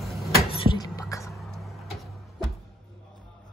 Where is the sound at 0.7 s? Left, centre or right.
Centre.